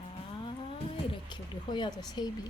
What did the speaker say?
이렇게 우리 호야도 세입이.